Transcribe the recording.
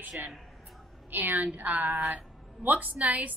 And looks nice.